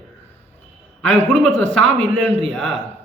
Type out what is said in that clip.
அவன் குடும்பத்தில் சாமி இல்லைன்றியா?